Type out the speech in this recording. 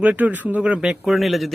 একটু সুন্দর করে মেক করে নিলে যদি।